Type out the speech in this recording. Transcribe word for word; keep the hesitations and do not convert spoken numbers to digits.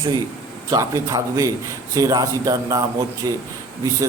চাপে থাকবে, সেই রাশিটার নাম হচ্ছে বিশেষ।